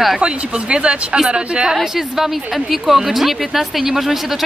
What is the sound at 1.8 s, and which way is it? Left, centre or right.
A woman's voice, centre.